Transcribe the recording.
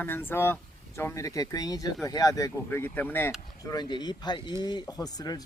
하면서 좀 이렇게 괭이질도 해야 되고 그러기 때문에 주로 이제 이 호스를.